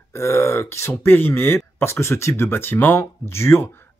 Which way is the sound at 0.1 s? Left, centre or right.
Left.